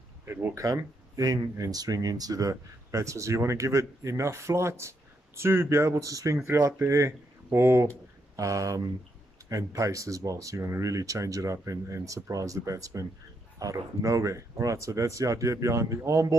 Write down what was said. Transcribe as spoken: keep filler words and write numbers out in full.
It will come in and swing into the batsman. So you want to give it enough flight to be able to swing throughout the air, or um, and pace as well. So you want to really change it up and, and surprise the batsman out of nowhere. All right, so that's the idea behind the arm ball.